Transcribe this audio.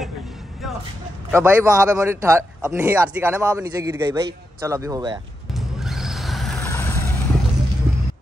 तो भाई वहाँ पे हमारी अपनी आरसी कार है वहाँ पे नीचे गिर गई भाई। चलो अभी हो गया।